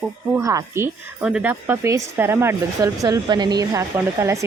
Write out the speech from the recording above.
ಉಪ್ಪು ಹಾಕಿ ಒಂದು ದಪ್ಪ ಪೇಸ್ಟ್ ಥರ ಮಾಡಬೇಕು. ಸ್ವಲ್ಪ ಸ್ವಲ್ಪನೇ ನೀರು ಹಾಕ್ಕೊಂಡು ಕಲಸಿ.